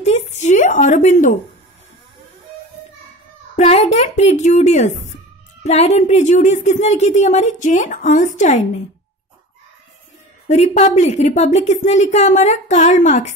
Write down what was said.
थी? Shri Aurobindo. Pride and Prejudice, Pride and Prejudice किसने लिखी थी हमारी? जेन ऑस्टिन ने। रिपब्लिक, रिपब्लिक किसने लिखा हमारा? Karl Marx.